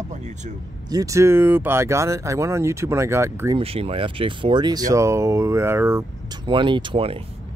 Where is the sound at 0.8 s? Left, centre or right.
Centre.